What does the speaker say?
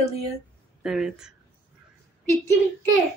Evet. Bitti bitti.